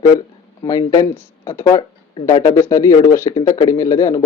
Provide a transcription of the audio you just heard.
Maintenance ಅಥವಾ ಡಾಟಾಬೇಸ್ನಲ್ಲಿ 2 ವರ್ಷಕ್ಕಿಂತ ಕಡಿಮೆ ಇಲ್ಲದೆ ಅನುಭವ.